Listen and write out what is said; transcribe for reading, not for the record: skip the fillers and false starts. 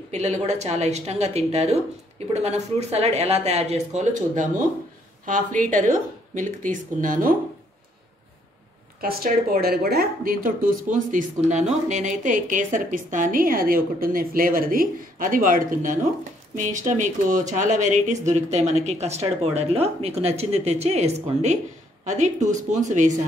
పిల్లలు కూడా చాలా ఇష్టంగా తింటారు. ఇప్పుడు మనం ఫ్రూట్ సలాడ్ ఎలా తయారు చేసుకోవాలో చూద్దాము. Half litre milk తీసుకున్నాను. కస్టర్డ్ పౌడర్ కూడా దీంతో 2 స్పూన్స్ తీసుకున్నాను. నేనైతే కేసర్ పిస్తాని అది ఒకటి ఉంది ఫ్లేవర్ది, అది వాడుతున్నాను. మీ ఇష్టం, మీకు చాలా వెరైటీస్ దొరుకుతాయి మనకి కస్టర్డ్ పౌడర్లో. మీకు నచ్చింది తెచ్చి వేసుకోండి. అది 2 స్పూన్స్ వేసాను.